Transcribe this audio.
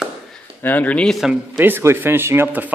And underneath, I'm basically finishing up the